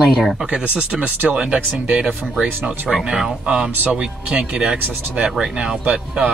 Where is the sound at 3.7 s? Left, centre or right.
Right.